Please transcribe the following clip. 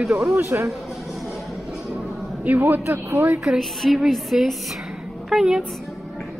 Коридор уже. И вот такой красивый здесь конец.